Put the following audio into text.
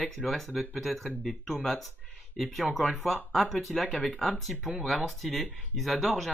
Le reste, ça doit être peut-être être des tomates. Et puis encore une fois, un petit lac avec un petit pont vraiment stylé. Ils adorent, j'ai